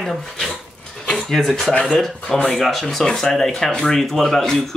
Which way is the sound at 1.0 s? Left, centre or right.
Centre.